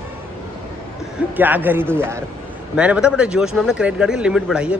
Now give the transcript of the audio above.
क्या करी तू यार, मैंने पता बड़े जोश में अपने क्रेडिट कार्ड की लिमिट बढ़ाई है।